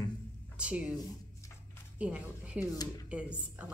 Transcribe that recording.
to, you know, who is